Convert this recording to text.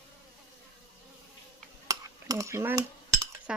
นี่ประมาณ